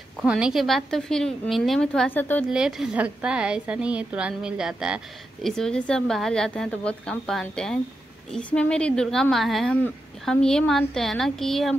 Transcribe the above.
खोने के बाद तो फिर मिलने में थोड़ा सा तो लेट लगता है, ऐसा नहीं है तुरंत मिल जाता है। इस वजह से हम बाहर जाते हैं तो बहुत कम पहनते हैं। इसमें मेरी दुर्गा माँ है। हम ये मानते हैं ना कि ये हम।